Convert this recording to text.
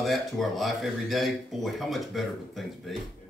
That to our life every day, boy, how much better would things be?